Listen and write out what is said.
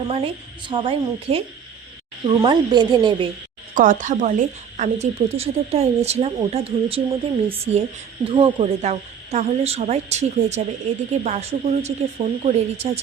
মানে সবাই মুখে রুমাল বেঁধে নেবে। কথা বলে, আমি যে প্রতিষেধকটা এনেছিলাম ওটা ধনুচির মধ্যে মিশিয়ে ধুয়ো করে দাও, তাহলে সবাই ঠিক হয়ে যাবে। এদিকে বাসু গুরুজিকে ফোন করে রিচা।